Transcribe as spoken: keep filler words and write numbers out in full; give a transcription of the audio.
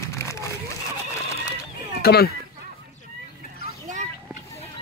Come on.